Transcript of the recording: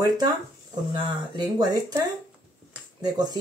Vuelta con una lengua de estas de cocina.